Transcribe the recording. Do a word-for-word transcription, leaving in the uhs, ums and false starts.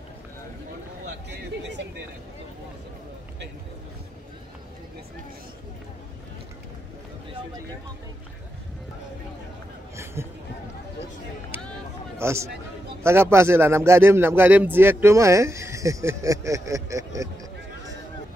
Sa k ap pase la, n ap gade m, n ap gade m dirèkteman, hein.